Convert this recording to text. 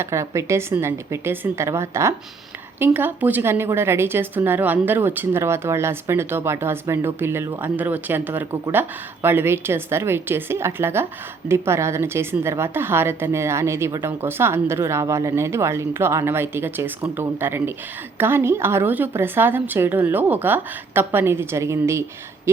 అక్కడ పెట్టేసిందండి. పెట్టేసిన తర్వాత ఇంకా పూజకి అన్నీ కూడా రెడీ చేస్తున్నారు. అందరూ వచ్చిన తర్వాత వాళ్ళ హస్బెండ్తో పాటు హస్బెండ్, పిల్లలు అందరూ వచ్చేంత వరకు కూడా వాళ్ళు వెయిట్ చేస్తారు. వెయిట్ చేసి అట్లాగా దీపారాధన చేసిన తర్వాత హారతి అనేది ఇవ్వడం కోసం అందరూ రావాలనేది వాళ్ళ ఇంట్లో ఆనవాయితీగా చేసుకుంటూ ఉంటారండి. కానీ ఆ రోజు ప్రసాదం చేయడంలో ఒక తప్పు అనేది జరిగింది.